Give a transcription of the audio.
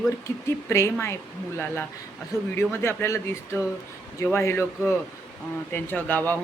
वर किती प्रेम आहे मुलाला, असं व्हिडिओमध्ये आपल्याला दिसतं. जेव्हा हे लोक त्यांच्या गावाहून.